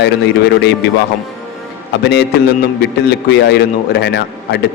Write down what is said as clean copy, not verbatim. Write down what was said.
ഇരുവരുടെയും വിവാഹം. അഭിനയത്തിൽ നിന്നും വിട്ടുനിൽക്കുകയായിരുന്നു രഹന.